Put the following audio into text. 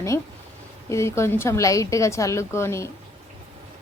ఇది కొంచెం లైట్గా చల్లుకొని.